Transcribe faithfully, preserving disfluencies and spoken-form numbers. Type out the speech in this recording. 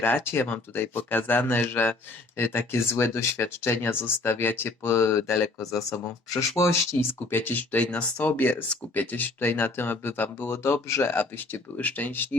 Ja mam tutaj pokazane, że takie złe doświadczenia zostawiacie po, daleko za sobą w przeszłości i skupiacie się tutaj na sobie, skupiacie się tutaj na tym, aby wam było dobrze, abyście były szczęśliwe.